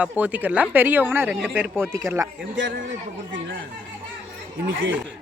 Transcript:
போத்திக்கலாம். பெரியவங்கன்னா 2 பேர் போத்திக்கலாம். எம்ஜிஆர் இப்போ கொடுத்தீங்களா இன்னைக்கு?